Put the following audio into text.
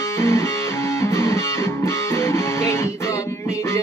Gave up me.